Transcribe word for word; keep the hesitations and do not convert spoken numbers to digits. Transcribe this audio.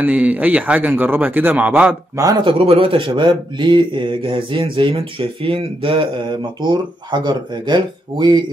اي حاجة نجربها كده مع بعض. معانا تجربة دلوقتي يا شباب لجهازين زي ما أنتم شايفين، ده موتور حجر جلخ. و.